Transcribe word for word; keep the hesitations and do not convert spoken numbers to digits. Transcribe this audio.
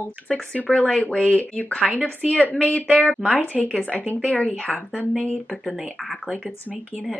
It's like super lightweight. You kind of see it made there. My take is I think they already have them made, but then they act like it's making it.